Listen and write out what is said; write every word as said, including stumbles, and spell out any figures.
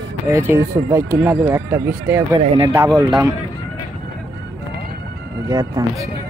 এই যে ইউসুফ ভাই কিনা দেবো একটা বিশ টাকা করে, এখানে ডাবল দাম। আনছে।